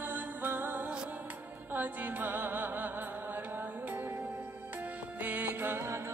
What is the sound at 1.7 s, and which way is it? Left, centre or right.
Music, right.